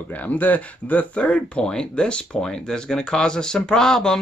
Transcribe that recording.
The third point, this point, that's going to cause us some problems.